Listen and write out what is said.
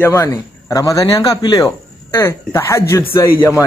Jamani, Ramadhani ya ngapi leo? Tahajjud sahi jamani.